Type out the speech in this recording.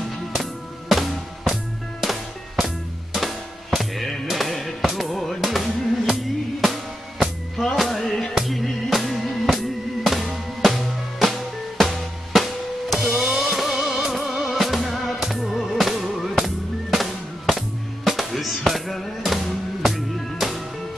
헤매도는 이 발길 떠나버린 그 사람을.